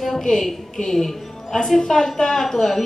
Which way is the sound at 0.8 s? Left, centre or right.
Centre.